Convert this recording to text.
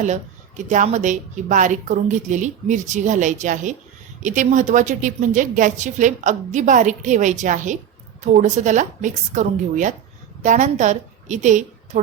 झालं की त्यामध्ये ही बारीक करून घेतलेली मिरची घालायची आहे. इथे महत्त्वाची टीप म्हणजे गॅसची फ्लेम अगदी बारीक ठेवायची आहे. थोडंसं त्याला मिक्स करून घेऊयात. त्यानंतर इथे थोडं.